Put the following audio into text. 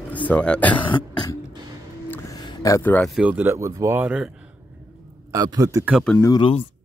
So after I filled it up with water, I put the cup of noodles.